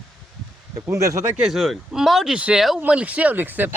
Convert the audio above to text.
তো কোন দেশ থেকে কেছেন? মৌটি সেও মালিক সেও লিখছে।